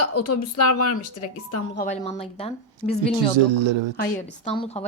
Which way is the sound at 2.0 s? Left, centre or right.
Centre.